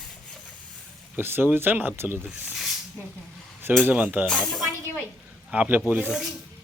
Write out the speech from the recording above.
पण सवळी चांगला हात चालवते. सवळीचं म्हणता. पाणी घे बाई. आपल्या पोरीचं.